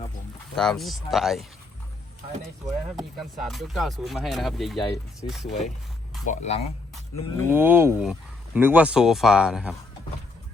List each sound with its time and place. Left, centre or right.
0.5 s speech: centre
2.9 s speech: centre
6.2 s speech: left
7.5 s speech: centre